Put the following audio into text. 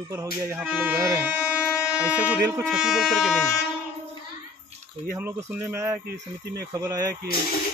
ऊपर हो गया यहाँ पर लोग रह रहे हैं, ऐसे कोई रेल को क्षति बोल करके नहीं है। तो ये हम लोग को सुनने में आया कि समिति में खबर आया कि।